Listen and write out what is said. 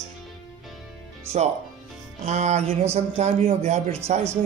So, sometimes, the advertisement.